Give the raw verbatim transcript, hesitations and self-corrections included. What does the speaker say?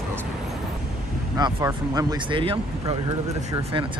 Not far from Wembley Stadium. You probably heard of it if you're a fan of